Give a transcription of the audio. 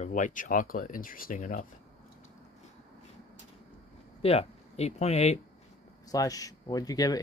Of white chocolate, interesting enough. Yeah, 8.8 slash, what'd you give it?